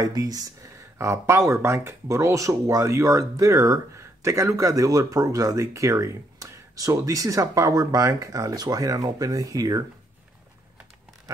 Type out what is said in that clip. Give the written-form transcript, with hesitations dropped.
This power bank, but also while you are there, take a look at the other products that they carry. So this is a power bank. Let's go ahead and open it here.